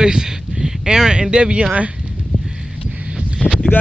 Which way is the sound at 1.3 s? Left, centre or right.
Right.